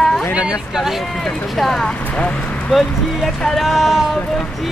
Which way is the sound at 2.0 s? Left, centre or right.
Centre.